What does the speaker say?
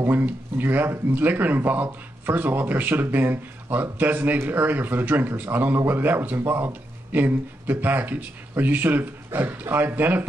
When you have liquor involved, first of all, there should have been a designated area for the drinkers. I don't know whether that was involved in the package, or you should have identified.